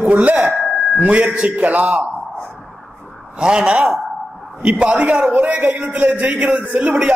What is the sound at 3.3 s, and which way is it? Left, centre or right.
A man's voice, centre.